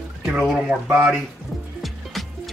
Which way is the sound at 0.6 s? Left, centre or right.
Right.